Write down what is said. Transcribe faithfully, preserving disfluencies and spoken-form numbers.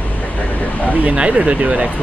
Maybe United will do it at